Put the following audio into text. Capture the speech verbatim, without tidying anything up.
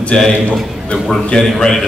Day that we're getting ready to.